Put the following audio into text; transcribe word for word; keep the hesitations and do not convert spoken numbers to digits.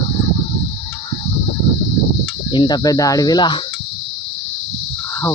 ఇంత పెద్ద అడవిలా.